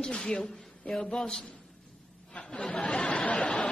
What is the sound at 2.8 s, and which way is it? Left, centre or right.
Chatter, left.